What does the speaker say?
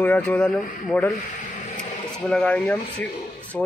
2014 model. इसमें लगाएंगे हम।